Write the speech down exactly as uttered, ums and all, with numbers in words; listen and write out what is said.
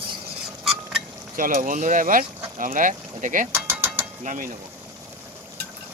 চলো বন্ধুরা, এবার আমরা এটাকে নামিয়ে নেবো।